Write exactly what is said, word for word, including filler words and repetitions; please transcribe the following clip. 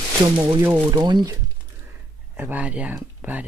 Csomó jó rongy. Várjál, várjál.